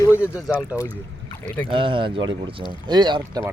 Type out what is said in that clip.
ওই যে জালটা, ওই যে এটা। হ্যাঁ হ্যাঁ, জলে পড়ছে। এই আরেকটা।